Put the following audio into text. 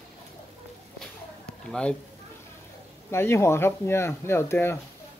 หลายหลายยี่ห้อครับเนี่ยแล้วแต่